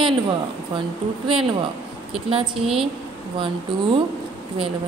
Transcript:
12, 1 to 12. કેટલા છે? 1 to 12.